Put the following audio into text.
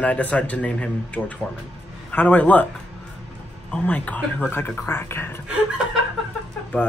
And I decided to name him George Horman. How do I look? Oh my god, I look like a crackhead. But